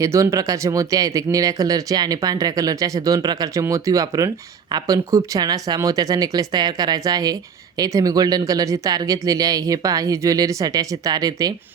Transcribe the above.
हे दोन प्रकारचे मोती आहेत, एक निळ्या कलरचे आणि पांढऱ्या कलरचे, असे दोन प्रकारचे मोती वापरून आपण खूप छान असा मोत्याचा नेकलेस तयार करायचा आहे. येथे मी गोल्डन कलरची तार घेतलेली आहे. हे पहा, ही ज्वेलरीसाठी अशी तार येते.